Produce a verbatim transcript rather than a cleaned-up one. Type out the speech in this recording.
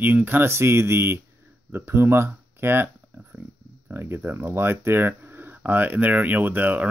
You can kinda see the, the Puma cat. If I can kinda get that in the light there. Uh, and there, you know, with the